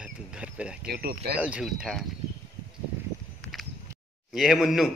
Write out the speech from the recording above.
तू घर पे रह के। यूट्यूब पे। चल झूठा। ये है मुन्नू।